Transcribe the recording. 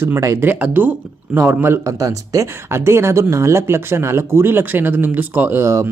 ಮಟ ಇದ್ದರೆ ಅದು ನಾರ್ಮಲ್ ಅಂತ ಅನಿಸುತ್ತೆ. ಅದೇ ಏನಾದರೂ 4 ಲಕ್ಷ, 4.5 ಲಕ್ಷ ಏನಾದರೂ ನಿಮ್ಮದು.